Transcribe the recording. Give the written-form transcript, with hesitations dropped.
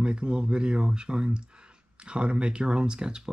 Make a little video showing how to make your own sketchbook.